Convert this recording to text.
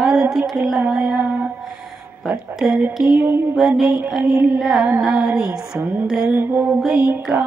दिखलाया। पत्थर की बनी अहिल्या नारी सुंदर हो गई।